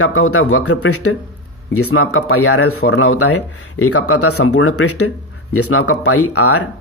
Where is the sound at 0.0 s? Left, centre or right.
Left.